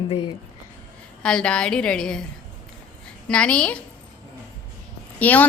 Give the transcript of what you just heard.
వాళ్ళ daddy ready అయ్యారు. నాని ఏముంది?